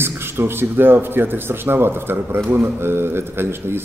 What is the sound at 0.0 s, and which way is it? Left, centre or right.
A man's voice, right.